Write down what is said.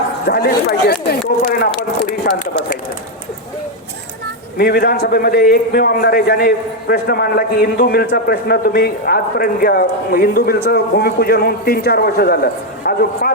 झालीच पाहिजे. तोपर्यंत आपण पुढे शांत बसायचं. मी विधानसभेमध्ये एकमेव आमदार आहे ज्याने प्रश्न मांडला की इंदू मिलचा प्रश्न तुम्ही आजपर्यंत, इंदू मिलचं भूमिपूजन होऊन 3-4 वर्ष झालं, अजून 5.